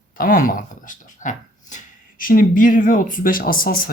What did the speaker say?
Tamam mı arkadaşlar? Heh. Şimdi 1 ve 35 asal sayı.